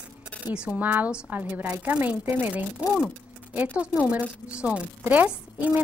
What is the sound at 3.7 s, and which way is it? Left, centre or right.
Speech, right.